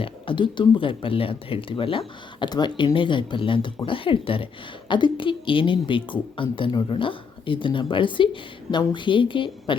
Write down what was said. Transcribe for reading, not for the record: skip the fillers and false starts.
ಅದು ತುಂಬಗಾಯಿ ಪಲ್ಯ ಅಂತ ಹೇಳ್ತೀವಲ್ಲ, ಅಥವಾ ಎಣ್ಣೆಗಾಯಿ ಪಲ್ಯ ಅಂತ ಕೂಡ ಹೇಳ್ತಾರೆ. ಅದಕ್ಕೆ ಏನೇನು ಬೇಕು ಅಂತ ನೋಡೋಣ. ಇದನ್ನು ಬಳಸಿ ನಾವು ಹೇಗೆ ಪಲ್ಯ.